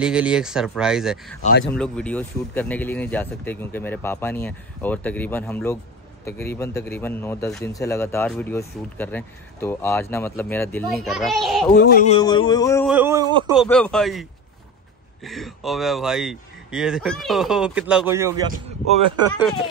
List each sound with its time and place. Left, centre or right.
0.0 s a man's voice: centre
11.7 s speech: left
12.2 s a man's voice: centre
12.9 s a man's voice: centre
13.6 s speech: centre
15.2 s speech: centre